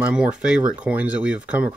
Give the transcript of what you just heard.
My more favorite coins that we have come across.